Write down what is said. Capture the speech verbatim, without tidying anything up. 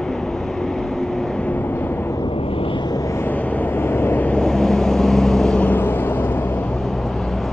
(no speech)